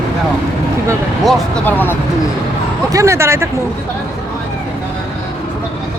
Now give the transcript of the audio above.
কিভাবে? বসতে পারবা না তুমি। তো কেমনে দাঁড়াই থাকবো?